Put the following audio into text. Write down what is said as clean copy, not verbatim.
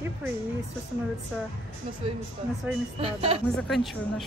И все становится на свои места. На свои места, да. Мы заканчиваем наш